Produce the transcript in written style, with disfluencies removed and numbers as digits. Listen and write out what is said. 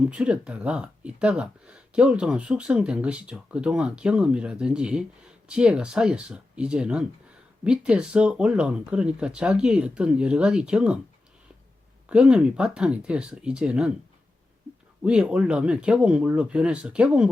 움츠렸다가 있다가 겨울 동안 숙성된 것이죠. 그동안 경험이라든지 지혜가 쌓여서 이제는 밑에서 올라오는, 그러니까 자기의 어떤 여러 가지 경험이 바탕이 돼서 이제는 위에 올라오면 계곡물로 변해서 계곡물.